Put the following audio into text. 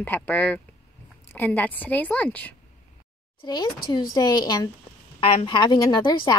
Pepper. And that's today's lunch. Today is Tuesday and I'm having another salad.